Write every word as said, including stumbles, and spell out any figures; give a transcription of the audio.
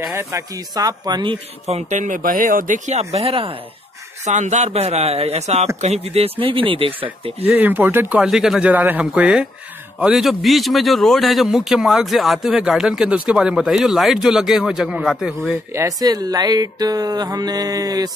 है ताकि साफ पानी फाउंटेन में बहे और देखिए आप बह रहा है, शानदार बह रहा है। ऐसा आप कहीं विदेश में भी नहीं देख सकते। ये इम्पोर्टेड क्वालिटी का नजर आ रहा है हमको ये। और ये जो बीच में जो रोड है जो मुख्य मार्ग से आते हुए गार्डन के अंदर, उसके बारे में बताइए। जो लाइट जो लगे हुए जगमगाते हुए, ऐसे लाइट हमने।